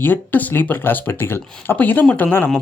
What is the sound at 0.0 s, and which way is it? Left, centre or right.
Speech, left.